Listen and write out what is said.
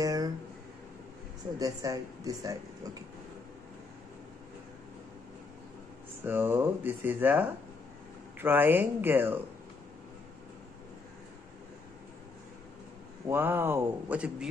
So that side, this side, okay. So this is a triangle. Wow, what a